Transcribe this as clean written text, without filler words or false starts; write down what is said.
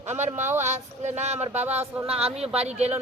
আমার মাও আসলে না, আমার বাবা আসলো না, আমিও বাড়ি গেল।